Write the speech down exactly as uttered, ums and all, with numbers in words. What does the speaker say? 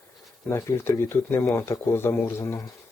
На фільтрові тут нема такого замурзаного.